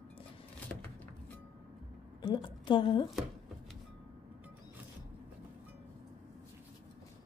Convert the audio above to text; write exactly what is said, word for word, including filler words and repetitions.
نقطعها.